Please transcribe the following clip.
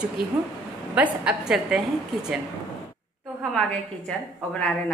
चुकी हूँ, बस अब चलते हैं किचन। तो हम आ गए किचन और बना रहे।